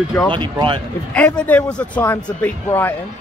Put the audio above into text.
Bloody Brighton. If ever there was a time to beat Brighton,